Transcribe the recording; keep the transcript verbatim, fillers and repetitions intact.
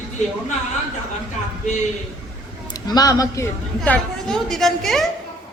মা আমাকে করে দাও দিদানকে।